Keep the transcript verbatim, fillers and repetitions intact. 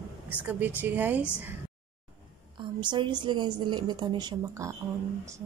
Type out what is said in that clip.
Escabeche, guys. Um, seriously guys, dili bitaw ni siya makaon. So,